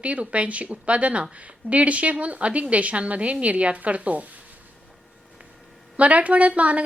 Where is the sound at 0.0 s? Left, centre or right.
Right.